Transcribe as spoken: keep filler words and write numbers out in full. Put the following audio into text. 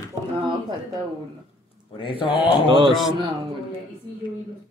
No, falta uno. Por eso, Dos. otro. No, uno.